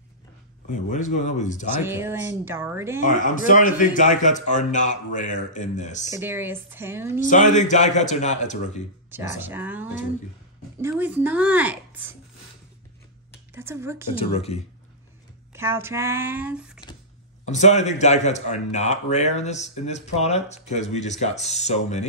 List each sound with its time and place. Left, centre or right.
0.7 s a man's voice: left
1.8 s speech: centre
3.0 s a man's voice: left
6.0 s speech: centre
7.2 s a man's voice: left
9.4 s speech: centre
13.6 s speech: centre
14.1 s a man's voice: left
15.5 s speech: centre
17.5 s a man's voice: left